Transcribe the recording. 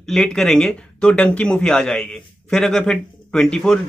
Late करेंगे तो Dunki movie आ जाएगी। फिर अगर फिर 24